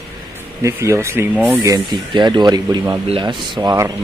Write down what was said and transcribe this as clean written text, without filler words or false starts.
Ini Vios Limo Gen 3 2015 warna.